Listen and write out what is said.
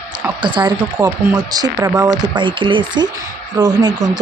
ఒక్కసారిగా కోపం వచ్చి ప్రభావతి పైకి లేచి రోహిణి గొంతు.